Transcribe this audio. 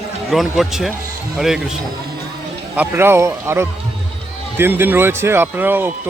গ্রহণ করছে। হরে কৃষ্ণ। আপনারাও আরও 3 দিন রয়েছে, আপনারাও উক্ত।